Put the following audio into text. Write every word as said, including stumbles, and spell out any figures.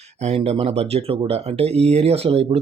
And మన బడ్జెట్లో కూడా. అంటే ఈ ఏరియాస్లో ఇప్పుడు.